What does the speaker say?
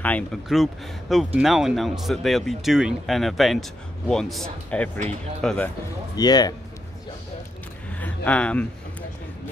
Hymer Group, who've now announced that they'll be doing an event once every other year.